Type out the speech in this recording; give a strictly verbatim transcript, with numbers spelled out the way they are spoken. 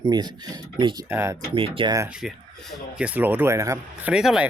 มี มีอ่ามีเกียร์ เกียร์ slow ด้วยนะครับคันนี้เท่าไหร่